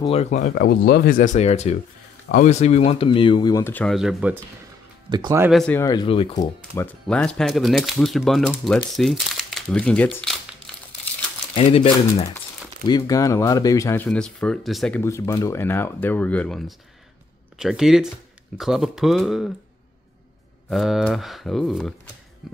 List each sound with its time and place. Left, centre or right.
0.0 s speech: left
0.7 s speech: left; by 4.4 s centre
5.1 s speech: centre
5.5 s speech: centre
5.8 s speech: centre
11.5 s speech: left; by 19.5 s centre
20.7 s speech: centre